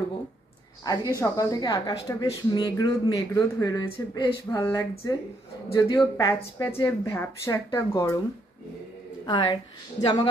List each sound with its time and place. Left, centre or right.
0.8 s speech: centre
9.2 s a woman's voice: centre